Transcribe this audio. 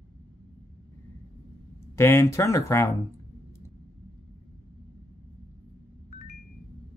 Then turn the crown.